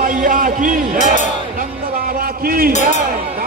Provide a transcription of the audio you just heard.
मैया की, नंद बाबा की।